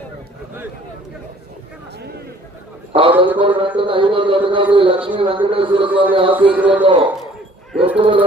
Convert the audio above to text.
ఆ తదుపరి వెంటనే ఐదో జతగా శ్రీ లక్ష్మీ వెంకటేశ్వర స్వామి ఆశీస్సులతో ఎద్దుల.